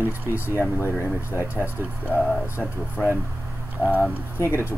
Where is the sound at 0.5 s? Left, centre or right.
Left.